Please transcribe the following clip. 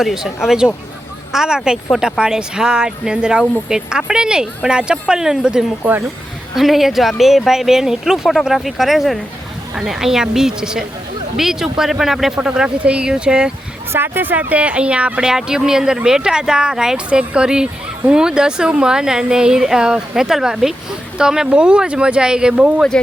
કર્યું છે. હવે જો આવા કંઈક ફોટા પાડે છે, હાર્ટ ને અંદર આવું મૂકે. આપણે નહીં, પણ આ ચપ્પલને ને બધું મૂકવાનું. અને અહીંયા જો આ બે ભાઈ બહેન એટલું ફોટોગ્રાફી કરે છે ને. અને અહીંયા બીચ છે, બીચ ઉપર પણ આપણે ફોટોગ્રાફી થઈ ગયું છે. સાથે સાથે અહીંયા આપણે આ ટ્યુબની અંદર બેઠા હતા, રાઈટ સેટ કરી, હું, દસુમન અને હેતલ ભાભી. તો અમે બહુ જ મજા આવી ગઈ, બહુ જ.